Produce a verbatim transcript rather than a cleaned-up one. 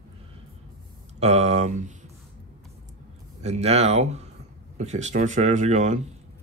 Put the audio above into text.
Um, and now, okay, Storm Striders are going.